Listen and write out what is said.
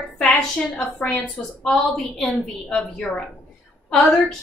Fashion of France was all the envy of Europe. Other